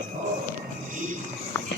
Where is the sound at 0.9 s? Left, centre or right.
Right.